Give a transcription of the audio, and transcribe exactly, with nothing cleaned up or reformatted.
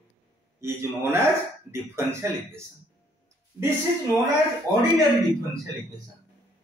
is known as differential equation. This is known as ordinary differential equation.